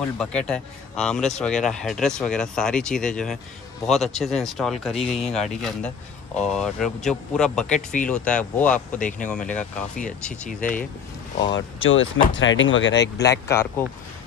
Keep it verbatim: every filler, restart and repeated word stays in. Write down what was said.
Full bucket है, armrest वगैरह, headrest वगैरह सारी चीज़ें जो है बहुत अच्छे से इंस्टॉल करी गई हैं गाड़ी के अंदर। और जो पूरा बकेट फील होता है वो आपको देखने को मिलेगा, काफ़ी अच्छी चीज़ है ये। और जो इसमें थ्रेडिंग वगैरह एक ब्लैक कार को।